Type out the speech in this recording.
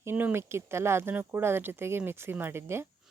ಇನ್ನೂ ಮಿಕ್ಕಿತ್ತಲ್ಲ, ಅದನ್ನು ಕೂಡ ಅದ್ರ ಜೊತೆಗೆ ಮಿಕ್ಸಿ ಮಾಡಿದ್ದೆ.